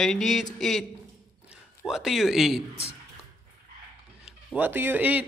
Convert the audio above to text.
I need eat. What do you eat? What do you eat?